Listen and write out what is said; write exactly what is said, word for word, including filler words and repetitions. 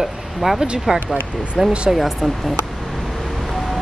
Why would you park like this? Let me show y'all something.